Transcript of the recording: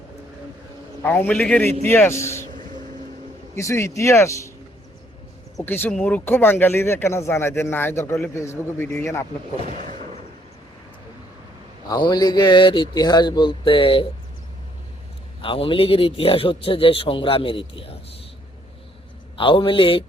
আওয়ামী লীগের ইতিহাস, কিছু ইতিহাস ও কিছু মূর্খ বাঙালির একখানা জানাই দেন, নাই দরকার হলে ফেসবুকে ভিডিও ইয়ান আপলোড করবেন। আওয়ামী লীগের ইতিহাস বলতে, আওয়ামী লীগের ইতিহাস হচ্ছে যে সংগ্রামের ইতিহাস। আওয়ামী লীগ।